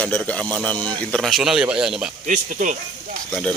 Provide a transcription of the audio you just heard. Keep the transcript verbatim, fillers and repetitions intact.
Standar keamanan internasional ya Pak ya ini Pak. Yes, betul. Standar.